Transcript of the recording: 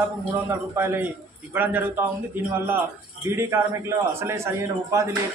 300 రూపాయలు ఇవ్వడం జరుగుతూ ఉంది. దీనివల్ల బీడీ కార్మికులు అసలే సరైన ఉపాధి లేక.